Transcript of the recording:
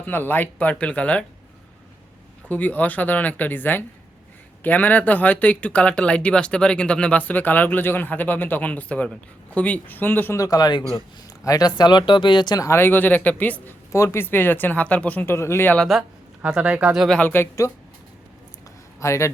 আপনার light purple colour, খুবই অসাধারণ একটা ডিজাইন। ক্যামেরাতে হয়তো একটু কালারটা লাইট ডিপ আসতে পারে, কিন্তু আপনি বাস্তবে কালারগুলো যখন হাতে পাবেন তখন বুঝতে পারবেন। খুবই সুন্দর সুন্দর কালার এগুলো। আর এটা সালোয়ারটাও পেয়ে যাচ্ছেন 2.5 গজের একটা পিস, 4 পিস পেয়ে যাচ্ছেন। হাতার পোষণ টোটালি আলাদা, হাতাটায় কাজ হবে হালকা একটু। আর এটা।